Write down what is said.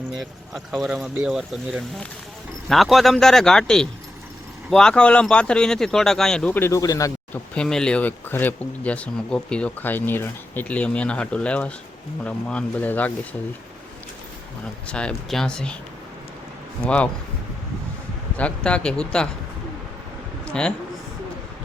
મેં આખા વરામાં બે વાર તો નિરણ નાખો તમ તારે ઘાટી બહુ આખા ઓલામાં પાથરવી નથી, થોડાક અહીંયા ઢુકડી ઢુકડી નાખ. તો ફેમિલી હવે ઘરે પૂગી જશે. અમે ગોપી તો ખાઈ નિરણ એટલે અમે એના હાટું લેવા છે. મારા માન બધા જાગે છે હજી. મારા સાહેબ ક્યાં છે? વાવ, જાગતા કે હુતા? હે?